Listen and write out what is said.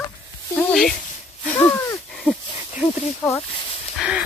Two, three, four.